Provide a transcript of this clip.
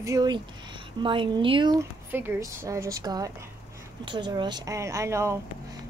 Reviewing my new figures that I just got from Toys R Us, and I know